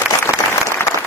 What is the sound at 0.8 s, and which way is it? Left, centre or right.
Applause, left.